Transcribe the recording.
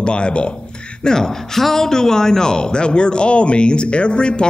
Bible. Now, how do I know? That word all means every part.